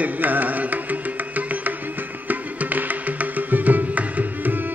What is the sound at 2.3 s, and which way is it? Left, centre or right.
Music, right.